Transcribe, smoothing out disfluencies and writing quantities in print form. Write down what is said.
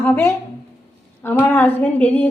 হবে। আমার হাজবেন্ড বেরিয়ে।